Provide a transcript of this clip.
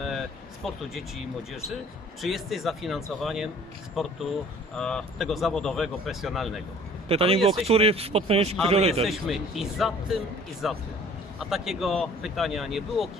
Sportu dzieci i młodzieży, czy jesteś za finansowaniem sportu tego zawodowego, profesjonalnego? Pytanie było, który sport powinien mieć A my priorytet? jesteśmy i za tym, i za tym. A takiego pytania nie było.